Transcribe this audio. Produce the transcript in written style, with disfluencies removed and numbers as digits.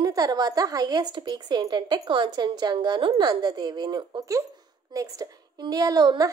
దీని తర్వాత highest peaks ఏంటంటే కాంచన్జంగాను, నందాదేవిను. ఓకే, నెక్స్ట్ ఇండియాలో ఉన్న